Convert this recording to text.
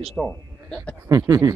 Sto.